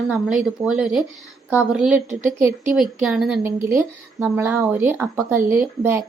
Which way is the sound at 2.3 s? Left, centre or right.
Right.